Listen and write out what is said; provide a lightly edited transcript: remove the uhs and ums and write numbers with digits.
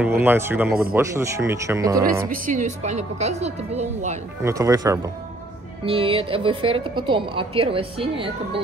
Онлайн всегда могут больше защемить, чем... Которую я тебе синюю спальню показывала, это было онлайн. Ну, это Wayfair был. Нет, Wayfair это потом, а первая синяя это была.